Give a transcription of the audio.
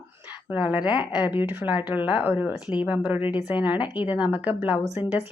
വളരെ ബ്യൂട്ടിഫുൾ ആയിട്ടുള്ള ഒരു സ്ലീവ് എംബ്രോയ്ഡറി ഡിസൈനാണ്. ഇത് നമുക്ക് ബ്ലൗസിന്റെ.